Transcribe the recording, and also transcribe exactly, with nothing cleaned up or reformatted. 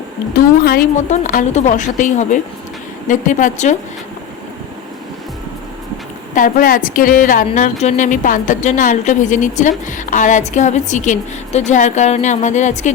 দু হাঁড়ি মতন আলু তো বসাতেই হবে, দেখতে পাচ্ছ। তারপরে আজকের রান্নার জন্য আমি পান্তার জন্য আলুটা ভেজে নিচ্ছিলাম, আর আজকে হবে চিকেন, তো যার কারণে আমাদের আজকে।